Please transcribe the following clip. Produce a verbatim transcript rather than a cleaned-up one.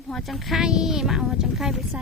หัวจังไข่มาเอาหัวจังไข่ไปใส่